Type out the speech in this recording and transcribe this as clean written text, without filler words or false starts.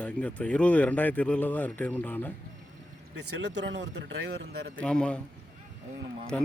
இங்கே 2020 தான் ரிட்டையர்மெண்ட் ஆனேன். இப்படி செல்லத்துறன்னு ஒருத்தர் டிரைவர் இருந்தார். ஆமாம். அவங்க.